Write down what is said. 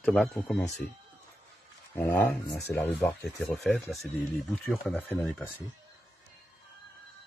Tomates vont commencer. Voilà, là c'est la rhubarbe qui a été refaite. Là c'est les boutures qu'on a fait l'année passée.